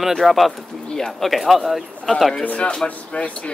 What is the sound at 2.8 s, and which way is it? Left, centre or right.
Speech, left.